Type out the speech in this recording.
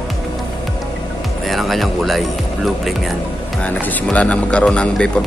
Ayan ang kanyang kulay. Blue flame yan. Nagsisimula na magkaroon ng vapor.